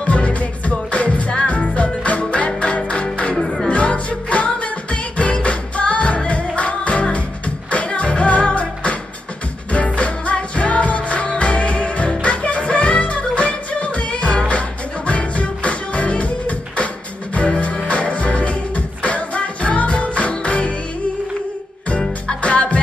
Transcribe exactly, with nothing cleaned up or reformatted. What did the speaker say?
Only makes for a good time, so the double red flags be a good sign. Don't you come and thinking you're ballin'. Ain't I'm for it. You seem like trouble to me. I can tell by the way you lean and the way you kiss your teeth. And you move so casually, smells like trouble to me. I got